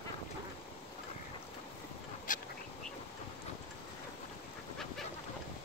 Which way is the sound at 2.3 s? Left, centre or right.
Left.